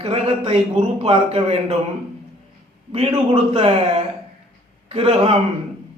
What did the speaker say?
கிரகத்தை குரு பார்க்க வேண்டும். வீடு கொடுத்த கிரகம்.